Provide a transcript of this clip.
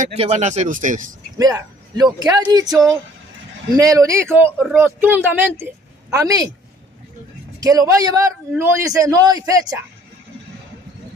¿Qué van a hacer ustedes? Mira, lo que ha dicho, me lo dijo rotundamente a mí, que lo va a llevar, no dice, no hay fecha.